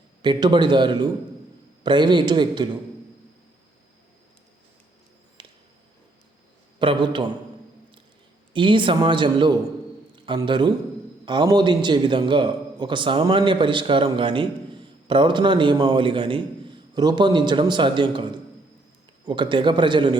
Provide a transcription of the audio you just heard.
పెట్టుబడిదారులు, ప్రైవేటు వ్యక్తులు. ప్రభుత్వం. ఈ సమాజంలో అందరూ ఆమోదించే విధంగా ఒక సామాన్య పరిష్కారం కానీ ప్రవర్తనా నియమావళి కానీ రూపొందించడం సాధ్యం కాదు. ఒక తెగ ప్రజలు.